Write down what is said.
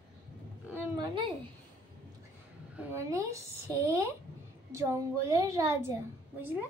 মানে মানে সে জঙ্গলের রাজা, বুঝলে?